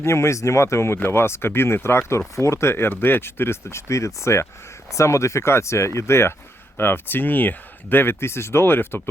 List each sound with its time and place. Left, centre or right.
0.0 s speech: left